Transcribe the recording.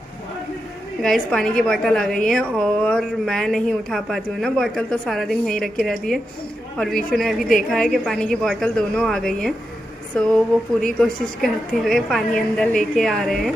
Guys पानी की bottle आ गई है और मैं नहीं उठा पाती हूँ ना बॉटल, तो सारा दिन यहीं रखी रहती है। और विशु ने अभी देखा है कि पानी की बॉटल दोनों आ गई हैं, सो वो पूरी कोशिश करते हुए पानी अंदर लेके आ रहे हैं।